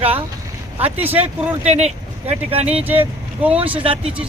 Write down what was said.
अतिशय क्रूरतेने या ठिकाणी जे गोवंश जातीची.